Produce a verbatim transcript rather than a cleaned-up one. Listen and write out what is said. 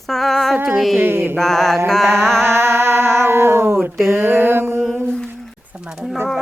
Sa ba na o tem.